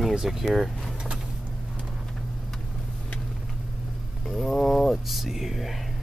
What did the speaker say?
Music here. Oh, let's see here.